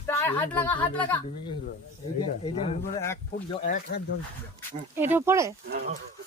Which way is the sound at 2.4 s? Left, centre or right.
Left.